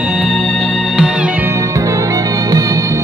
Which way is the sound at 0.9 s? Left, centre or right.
Centre.